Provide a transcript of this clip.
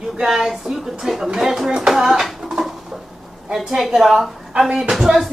You guys, you could take a measuring cup and take it off. I mean, the choice.